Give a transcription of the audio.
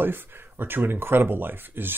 Life or to an incredible life is